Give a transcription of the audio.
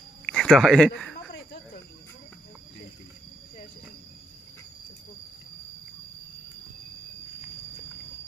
Ketoke. Lha iki mau pre dodol iki. Sik.